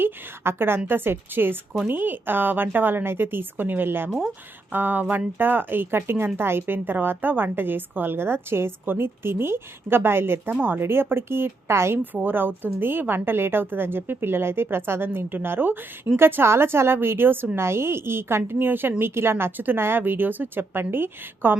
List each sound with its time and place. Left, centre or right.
0.0 s a woman's voice: right
12.1 s a woman's voice: right